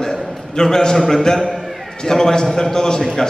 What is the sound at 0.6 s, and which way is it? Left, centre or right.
A man's voice, centre.